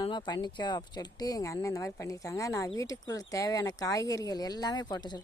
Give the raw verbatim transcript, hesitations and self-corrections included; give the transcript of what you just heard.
பண்ணிக்கோ அப்படின்னு சொல்லிட்டு எங்கள் அண்ணன் இந்த மாதிரி பண்ணியிருக்காங்க. நான் வீட்டுக்குள்ள தேவையான காய்கறிகள் எல்லாமே போட்டு.